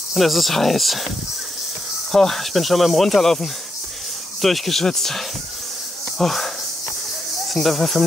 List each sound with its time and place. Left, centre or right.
0.1 s speech: centre
2.1 s speech: centre